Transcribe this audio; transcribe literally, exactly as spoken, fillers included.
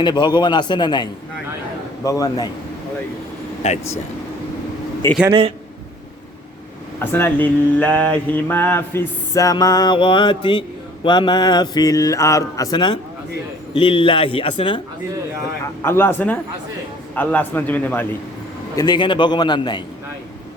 এখানে ভগবান আছে না নাই? ভগবান নাই। আচ্ছা, এখানে আছে না লিল্লাহি মা ফিস সামাওয়াতি ওয়া মা ফিল আরদ, আছে না? লিল্লাহি আছে না? আল্লাহ আছে না? আল্লাহ আসমান জমিনের মালিক, কিন্তু এখানে ভগবান আর নাই।